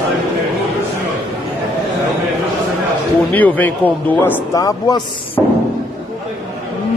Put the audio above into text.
O Nil vem com duas tábuas.